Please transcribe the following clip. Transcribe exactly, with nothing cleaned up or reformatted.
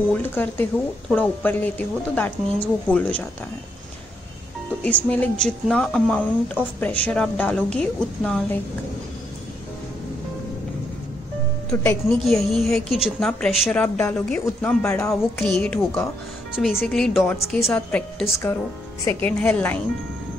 Hold करते हो, थोड़ा ऊपर लेते हो, तो that means वो होल्ड हो जाता है। तो इसमें लाइक जितना amount of pressure आप डालोगे उतना लाइक, तो टेक्निक यही है कि जितना प्रेशर आप डालोगे उतना बड़ा वो क्रिएट होगा। So basically dots के साथ प्रैक्टिस करो। सेकेंड है लाइन।